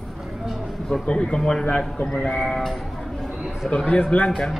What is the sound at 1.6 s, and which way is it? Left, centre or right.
Speech, left.